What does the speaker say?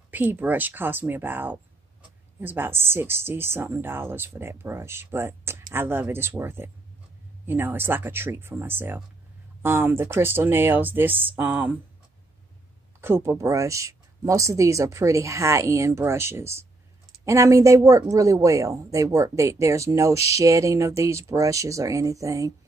P brush cost me about, it was about 60 something dollars for that brush, but I love it. It's worth it. You know, it's like a treat for myself. The Crystal Nails, this Kupa brush. Most of these are pretty high-end brushes. And I mean, they work really well. There's no shedding of these brushes or anything.